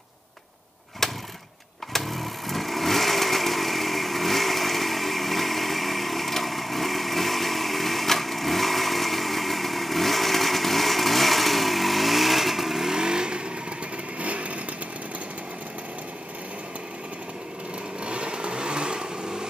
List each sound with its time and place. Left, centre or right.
1.0 s vehicle: centre
1.9 s chainsaw: centre
12.9 s vehicle: right
14.2 s vehicle: right
18.0 s vehicle: right